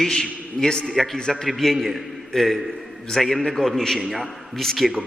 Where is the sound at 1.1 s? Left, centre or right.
Centre.